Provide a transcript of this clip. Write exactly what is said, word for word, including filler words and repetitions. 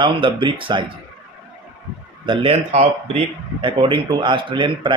Down the brick size. The length of brick according to Australian.